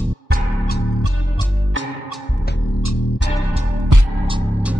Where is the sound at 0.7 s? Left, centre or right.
Left.